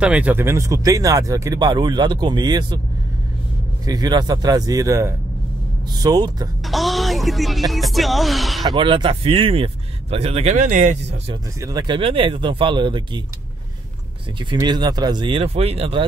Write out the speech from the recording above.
Exatamente, eu também não escutei nada, aquele barulho lá do começo. Vocês viram essa traseira solta? Ai, que delícia! Agora ela tá firme. Traseira da caminhonete, senhor, traseira da caminhonete, estamos falando aqui. Senti firmeza na traseira, foi na traseira.